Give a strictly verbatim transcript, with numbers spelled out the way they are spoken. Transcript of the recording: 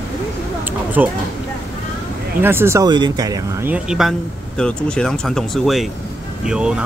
啊，不错啊，应该是稍微有点改良啊，因为一般的猪血汤传统是会油，然后。